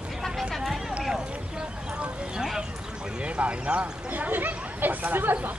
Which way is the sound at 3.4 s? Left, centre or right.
Right.